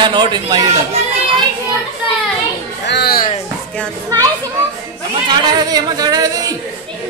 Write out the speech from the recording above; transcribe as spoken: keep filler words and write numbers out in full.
Not in my ear. اما ڇا ٺاهيو اٿئي؟ اما ڇا ٺاهيو اٿئي؟